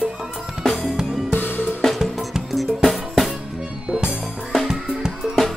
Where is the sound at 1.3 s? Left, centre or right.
Left.